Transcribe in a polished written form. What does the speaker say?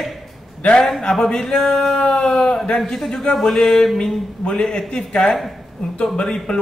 Dan kita juga boleh aktifkan untuk beri peluang.